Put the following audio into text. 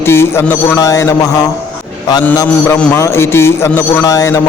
इति अन्नपूर्णाय नमः. अन्नं ब्रह्म इति अन्नपूर्णाय नमः.